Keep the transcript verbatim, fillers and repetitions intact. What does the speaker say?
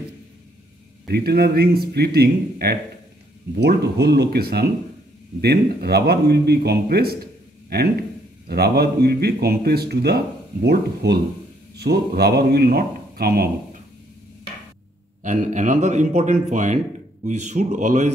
Retainer ring splitting at bolt hole location, then rubber will be compressed and rubber will be compressed to the bolt hole, so rubber will not come out. And another important point, we should always